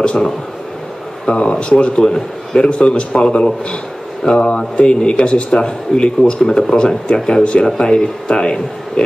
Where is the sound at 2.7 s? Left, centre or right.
Left.